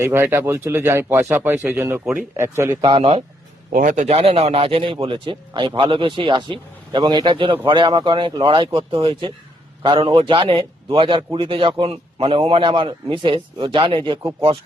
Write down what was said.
এই ভাইটা বলছিল যে আমি পয়সা পাই সেই জন্য করি, অ্যাকচুয়ালি তা নয়। ও হয়তো জানে না, ও না জেনেই বলেছে। আমি ভালোবেসেই আসি এবং এটার জন্য ঘরে আমাকে অনেক লড়াই করতে হয়েছে, কারণ ও জানে 2020-তে যখন মানে ও মানে আমার মিসেস, ও জানে যে খুব কষ্ট।